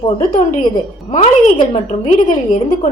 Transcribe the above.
போன்று தோன்றியது. மாளிகைகள் மற்றும் வீடுகளில் எரிந்து.